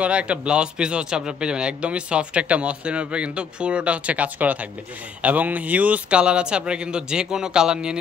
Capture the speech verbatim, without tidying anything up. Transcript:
করা একটা blouse piece হচ্ছে আপনারা পেয়ে যাবেন। একদমই সফট একটা মসলিনের উপরে কিন্তু পুরোটা হচ্ছে কাজ করা থাকবে এবং হিউজ কালার আছে, আপনারা কিন্তু যে কোনো কালার নিয়ে।